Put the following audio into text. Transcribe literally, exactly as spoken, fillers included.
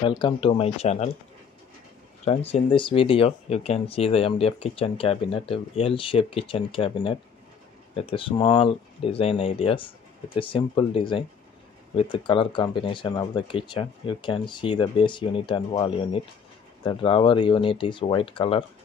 Welcome to my channel. Friends, in this video you can see the M D F kitchen cabinet, L-shaped kitchen cabinet with a small design ideas, with a simple design, with the color combination of the kitchen. You can see the base unit and wall unit. The drawer unit is white color.